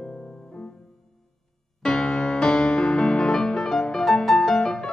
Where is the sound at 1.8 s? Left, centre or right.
Centre.